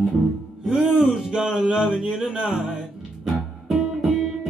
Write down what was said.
Who's gonna love you tonight?